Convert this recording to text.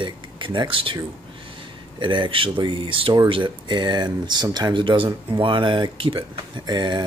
it connects to, it actually stores it, and sometimes it doesn't want to keep it. And